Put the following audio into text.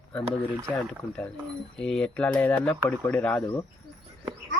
అందు గురించి అంటుకుంటుంది. ఎట్లా లేదన్నా పొడి పొడి రాదు.